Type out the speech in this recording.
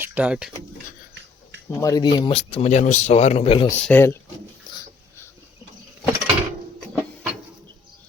Start મારી દઈએ મસ્ત મજાનું સવારનો પહેલો સેલ.